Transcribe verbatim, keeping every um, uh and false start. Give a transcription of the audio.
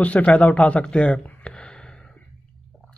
उससे फ़ायदा उठा सकते हैं।